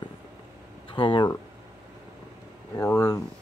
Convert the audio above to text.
Color orange.